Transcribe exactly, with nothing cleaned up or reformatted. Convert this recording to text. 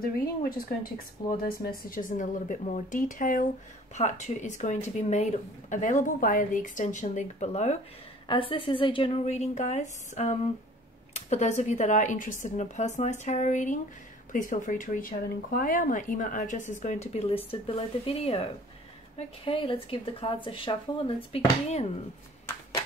The reading, we're just going to explore those messages in a little bit more detail. Part two is going to be made available via the extension link below. As this is a general reading, guys, um, for those of you that are interested in a personalized tarot reading, please feel free to reach out and inquire. My email address is going to be listed below the video. Okay, let's give the cards a shuffle and let's begin.